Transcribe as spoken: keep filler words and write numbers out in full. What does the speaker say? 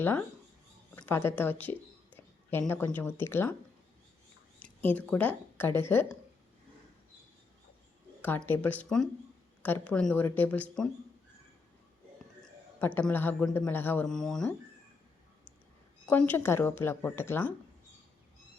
ஒரு பாத்திரத்தை வச்சு எண்ணெய் கொஞ்சம் ஊற்றிக்கலாம். இது கூட கடுகு கால் டேபிள் ஸ்பூன், கருப்பு உளுந்து ஒரு டேபிள் ஸ்பூன், பட்டை மிளகாய் குண்டு மிளகாய் ஒரு மூணு, கொஞ்சம் கருவேப்பிலை போட்டுக்கலாம்.